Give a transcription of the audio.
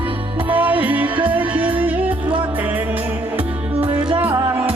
ไม่เคยคิดว่าเก่ง หรือดัง